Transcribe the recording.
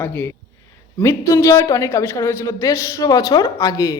আগে। মৃত্যুঞ্জয় টনিক আবিষ্কার হয়েছিল 150 বছর আগে।